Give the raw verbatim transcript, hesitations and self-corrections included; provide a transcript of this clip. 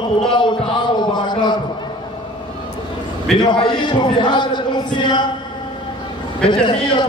الله تعالى وبركاته. بنحييكم في هذه الأمسية بتحية.